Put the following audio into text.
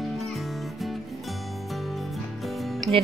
Jadi